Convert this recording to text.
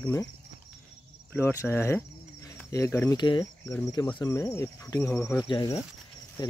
में फ्लावर्स आया है। ये गर्मी के मौसम में ये फ्रूटिंग हो जाएगा। ये।